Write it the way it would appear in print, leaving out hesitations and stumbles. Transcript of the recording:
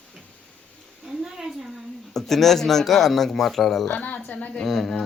తినేసినాక అన్నాక మాట్లాడాల.